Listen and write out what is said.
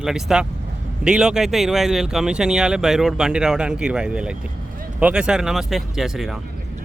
మాట్లాడిస్తా. డీలోకి అయితే 25,000 కమిషన్ ఇవ్వాలి. By road బండి రావడానికి 25,000 అయితే. ఓకే సార్, నమస్తే, జై శ్రీరామ్.